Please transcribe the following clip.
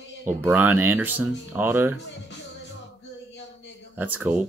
Little Brian Anderson auto. That's cool.